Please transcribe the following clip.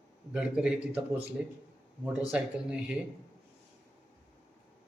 गडकरी हे तिथं पोचले. मोटरसायकलने हे.